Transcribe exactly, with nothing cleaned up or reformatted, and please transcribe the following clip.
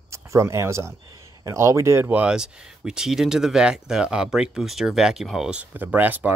from Amazon. And all we did was we teed into the, vac the uh, brake booster vacuum hose with a brass bar.